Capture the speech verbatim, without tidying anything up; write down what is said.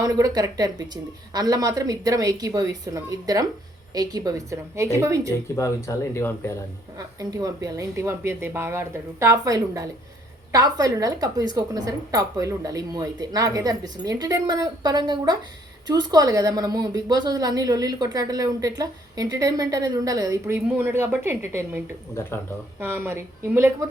కూడా కరెక్ట్ అనిపించింది. అందులో మాత్రం ఇద్దరం ఏకీభవిస్తున్నాం, ఇద్దరం ఏకీభవిస్తున్నాం, ఏకీభవించు. ఏకీభావించాలి, ఇంటికి పంపించాలని. ఆ, ఇంటికి పంపించాలి, ఇంటికి పంపించద్దే, బాగా ఆడతాడు. టాప్ ఫైవ్ ఉండాలి, టాప్ ఫైవ్ ఉండాలి. కప్పు తీసుకోకున్నా సరే టాప్ ఫైవ్ ఉండాలి ఇమ్ము అయితే. నాకైతే అనిపిస్తుంది. ఎంటర్టైన్మెంట్ పరంగా కూడా చూసుకోవాలి కదా మనము. బిగ్ బాస్ హౌస్లో అన్ని లొల్లీలు కొట్లాటలే ఉంటే ఎట్లా? ఎంటర్టైన్మెంట్ అనేది ఉండాలి కదా. ఇప్పుడు ఇమ్ము ఉన్నాడు కాబట్టి ఎంటర్టైన్మెంట్. గట్లా అంటావు? మరి ఇమ్ము లేకపోతే.